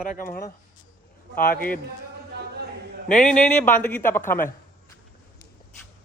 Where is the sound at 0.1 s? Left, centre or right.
Left.